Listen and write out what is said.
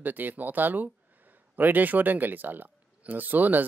ብጥይት ምቕታሉ ሬድዮ ሽወደን ገሊጻ ኣላ። ንሱ ነዚ